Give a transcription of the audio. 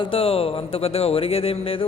అంత పెద్దగా ఒరిగేదేం లేదు.